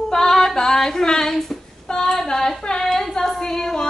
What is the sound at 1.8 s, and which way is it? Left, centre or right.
Child singing, left.